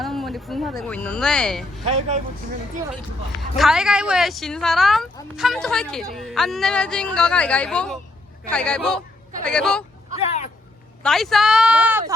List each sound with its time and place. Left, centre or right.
0.0 s speech: centre
1.8 s speech: centre
3.6 s speech: centre
10.2 s a sound: centre
11.0 s speech: centre